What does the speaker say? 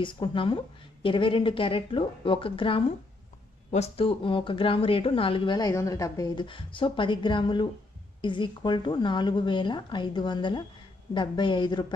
తీసుకుంటున్నాము. 22 క్యారెట్లు 1 గ్రాము వస్తువు, 1 gram rate 4575. So 10 గ్రాములు is equal to 4575 రూపాయలు.